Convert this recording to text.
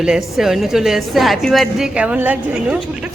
চলে এসছে অনু, চলে এসছে। হ্যাপি বার্থডে, কেমন লাগছে অনু?